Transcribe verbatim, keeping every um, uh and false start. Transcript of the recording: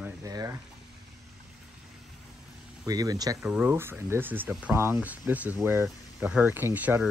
Right there. We even checked the roof, and this is the prongs. This is where the hurricane shutter.